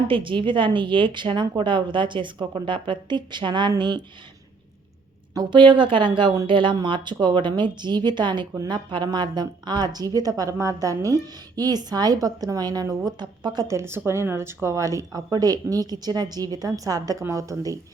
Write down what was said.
జీవితాన్ని ఏ క్షణం కూడా వృధా చేసుకోకుండా ప్రతి క్షణాన్ని ఉపయోగకరంగా ఉండేలా మార్చుకోవడమే జీవితానికి ఉన్న పరమార్థం. ఆ జీవిత పరమార్థాన్ని ఈ సాయి భక్తునమైన నువ్వు తప్పక తెలుసుకొని నడుచుకోవాలి. అప్పుడే నీకిచ్చిన జీవితం సార్థకమవుతుంది.